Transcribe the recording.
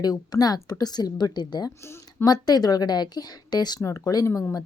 ಉಪ್ಪನ್ನ ಹಾಕ್ಬಿಟ್ಟು ಸಿಲ್ಬಿಟ್ಟಿದ್ದೆ. ಮತ್ತು ಇದ್ರೊಳಗಡೆ ಹಾಕಿ ಟೇಸ್ಟ್ ನೋಡ್ಕೊಳ್ಳಿ ನಿಮಗೆ.